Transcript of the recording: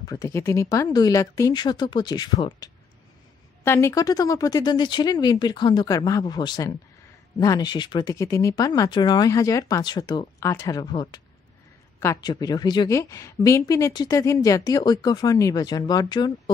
প্রতীকে তিনি পান 2,00,325 ভোট। তার নিকটতম প্রতিদ্বন্দ্বী ছিলেন বিএনপির খন্দকার মাহবুব হোসেন। ধানের শীষ প্রতীকে তিনি পান মাত্র 9,518 ভোট। কারচুপির অভিযোগে বিএনপি নেতৃত্বাধীন জাতীয় ঐক্যফ্রন্ট নির্বাচন বর্জন।